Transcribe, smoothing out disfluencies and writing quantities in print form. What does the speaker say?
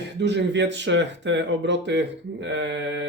Dużym wietrze te obroty.